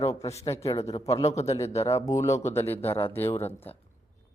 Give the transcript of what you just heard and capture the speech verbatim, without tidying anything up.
ಪ್ರಶ್ನೆ ಕೇಳಿದ್ರು, ಪರಲೋಕದಲ್ಲಿದ್ದಾರಾ ಭೂಲೋಕದಲ್ಲಿದ್ದಾರಾ ದೇವರಂತ.